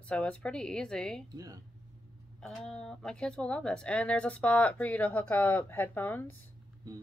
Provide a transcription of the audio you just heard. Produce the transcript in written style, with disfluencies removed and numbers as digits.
So it's pretty easy. Yeah. My kids will love this. And there's a spot for you to hook up headphones.